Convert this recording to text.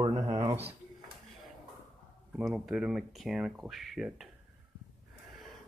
In the house. A little bit of mechanical shit.